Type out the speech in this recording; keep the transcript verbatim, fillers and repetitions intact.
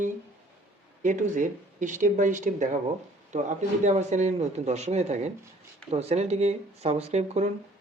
A to Z step by step দেখাবো। তো আপনি যদি আমার চ্যানেলের নতুন দর্শক হয়ে থাকেন, তো চ্যানেলটিকে সাবস্ক্রাইব করুন।